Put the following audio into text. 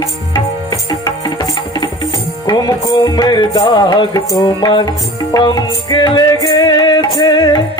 কুমকুমের দাগ তোমার অঙ্গে লেগেছে।